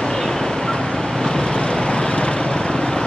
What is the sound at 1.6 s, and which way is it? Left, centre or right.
Vehicle, left.